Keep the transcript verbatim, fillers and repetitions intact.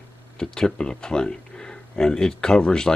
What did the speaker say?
the tip of the plane. And it covers like